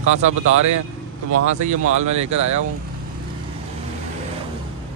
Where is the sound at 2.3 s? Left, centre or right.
Right.